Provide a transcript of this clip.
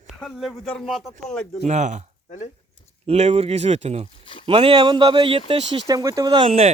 লেবু তার মাথা তো লাগতো না। লেবুর কিছু হতো না, মানে এমন ভাবে ইয়েতে সিস্টেম করতে হবে জানেন না।